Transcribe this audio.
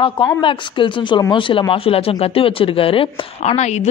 ஆனால் காம்பேக்ட் ஸ்கில்ஸ்ன்னு சொல்லும் போது சில மார்ஷியல் ஆர்ட்ஸும் கற்று வச்சிருக்காரு. ஆனால் இது